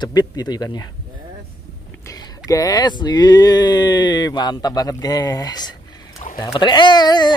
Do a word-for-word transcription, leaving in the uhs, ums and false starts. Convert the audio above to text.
Jepit gitu ikannya. Guys, ih, mantap banget guys. Dapat lagi. Eh.